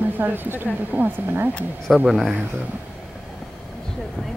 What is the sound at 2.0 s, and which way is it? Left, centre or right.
Speech, centre.